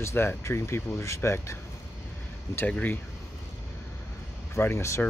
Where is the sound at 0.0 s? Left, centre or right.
Left.